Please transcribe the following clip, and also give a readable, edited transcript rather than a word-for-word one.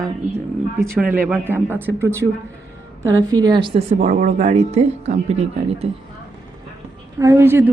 পিছনে labour camp আছে প্রচুর, তারা ফিরে আসতেছে বড় বড় গাড়িতে, কোম্পানির গাড়িতে। আর ওই যে।